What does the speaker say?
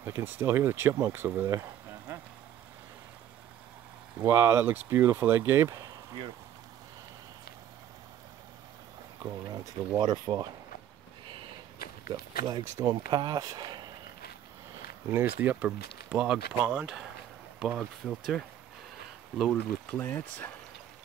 I can still hear the chipmunks over there. Uh-huh. Wow, that looks beautiful, eh, Gabe? Beautiful. Go around to the waterfall. The flagstone path. And there's the upper bog pond, bog filter, loaded with plants.